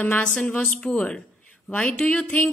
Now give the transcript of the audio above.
The mason was poor. Why do you think